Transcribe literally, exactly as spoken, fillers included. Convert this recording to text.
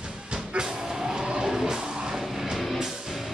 (no speech)